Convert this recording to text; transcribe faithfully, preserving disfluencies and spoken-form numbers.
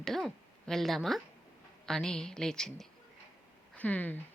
వెళ్దామా అని లేచింది.